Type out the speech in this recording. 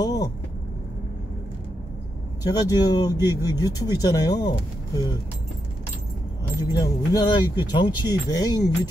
제가 저기 그 유튜브 있잖아요. 그 아주 그냥 우리나라의 그 정치 메인.